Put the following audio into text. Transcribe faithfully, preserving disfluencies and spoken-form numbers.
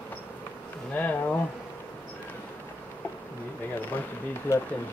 Now, they got a bunch of bees left in.